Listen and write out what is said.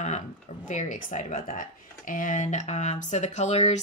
Very excited about that. And so the colors.